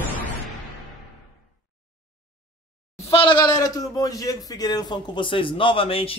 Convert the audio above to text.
Fala galera, tudo bom? Diego Figueiredo falando com vocês novamente.